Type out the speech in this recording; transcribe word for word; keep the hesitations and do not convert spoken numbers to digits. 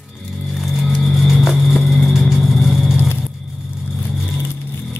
(no speech)